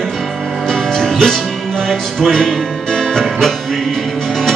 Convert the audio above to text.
If you listen, I explain, and he left me.